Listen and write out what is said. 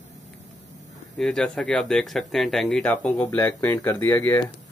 ये जैसा कि आप देख सकते हैं टैंगी टापों को ब्लैक पेंट कर दिया गया है।